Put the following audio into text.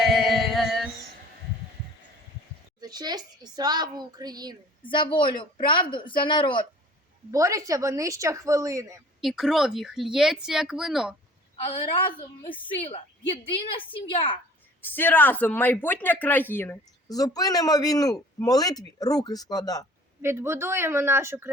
За честь і славу України. За волю, правду, за народ. Борються вони щохвилини. І кров їх лється, як вино. Але разом ми сила, єдина сім'я. Всі разом майбутнє країни. Зупинимо війну, в молитві руки склада. Відбудуємо нашу країну.